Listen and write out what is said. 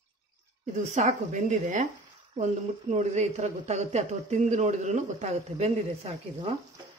ಇದು ಸಾಕು, ಬೆಂದಿದೆ. ಒಂದು ಮುಟ್ಟು ನೋಡಿದರೆ ಈ ಥರ ಗೊತ್ತಾಗುತ್ತೆ, ಅಥವಾ ತಿಂದು ನೋಡಿದ್ರೂ ಗೊತ್ತಾಗುತ್ತೆ ಬೆಂದಿದೆ, ಸಾಕಿದು.